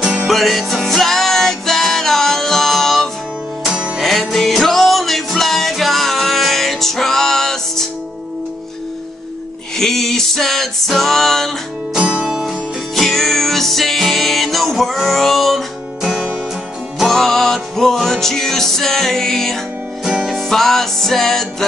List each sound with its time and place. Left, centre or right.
0.0 s music: centre
0.3 s music: centre
3.6 s music: centre
4.0 s music: centre
9.8 s music: centre
11.9 s music: centre
12.9 s music: centre
16.0 s music: centre
17.1 s music: centre